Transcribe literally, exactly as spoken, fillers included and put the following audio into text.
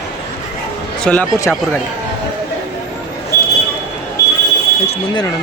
ಸೊಲ್ಲಾಪುರ್ ಶಾಪುರ್ ಗಾಡಿ. ನೆಕ್ಸ್ಟ್ ಮುಂದೆ ನೋಡೋಣ.